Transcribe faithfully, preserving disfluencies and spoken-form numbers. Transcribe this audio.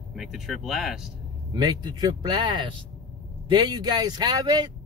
Make the trip last. Make the trip last. There you guys have it.